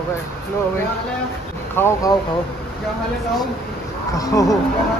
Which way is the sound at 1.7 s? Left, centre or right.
Centre.